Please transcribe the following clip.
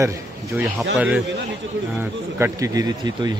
जो यहाँ पर कट के गिरी थी, तो।